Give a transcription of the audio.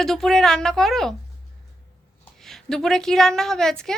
দুপুরে রান্না করো? দুপুরে কি রান্না হবে আজকে?